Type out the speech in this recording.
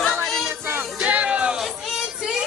It's NT.